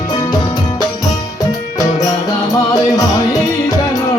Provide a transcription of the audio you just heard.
তোরা আমার হয় যেন।